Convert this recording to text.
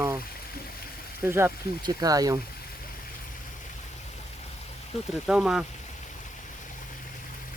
O, te żabki uciekają. Tu trytoma.